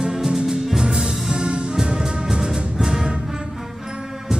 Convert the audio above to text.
(no speech)